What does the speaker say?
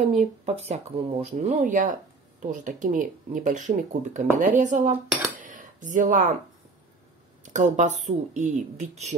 По-всякому можно. Но я тоже такими небольшими кубиками нарезала. Взяла колбасу и ветчину.